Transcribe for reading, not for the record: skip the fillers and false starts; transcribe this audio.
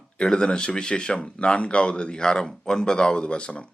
எழுதின சுவிசேஷம் 4வது அதிகாரம் 9வது வசனம்.